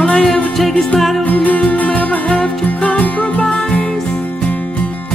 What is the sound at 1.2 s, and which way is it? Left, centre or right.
Music, left.